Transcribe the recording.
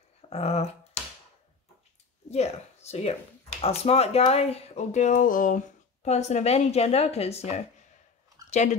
Yeah, so yeah, a smart guy or girl or person of any gender, because, you know, gender